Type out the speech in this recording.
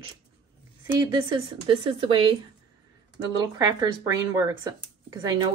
See, this is the way the little crafter's brain works, because I know